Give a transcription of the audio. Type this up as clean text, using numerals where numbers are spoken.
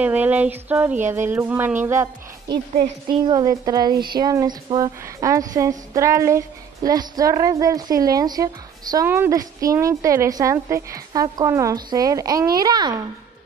De la historia de la humanidad y testigo de tradiciones ancestrales, las Torres del Silencio son un destino interesante a conocer en Irán.